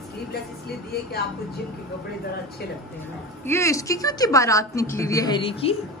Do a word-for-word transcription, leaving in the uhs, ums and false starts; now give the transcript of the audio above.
Sleeveless इसलिए दिए कि आपको जिम के कपड़े जरा अच्छे लगते हैं। ये इसकी क्यों इतनी बारात निकली हुई है हैरी की?